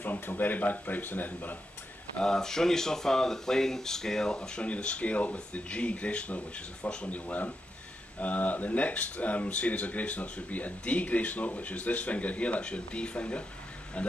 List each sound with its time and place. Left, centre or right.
0.0 s speech: left
2.1 s speech: centre